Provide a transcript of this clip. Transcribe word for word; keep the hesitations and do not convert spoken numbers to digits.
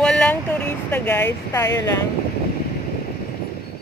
Walang turista, guys. Tayo lang.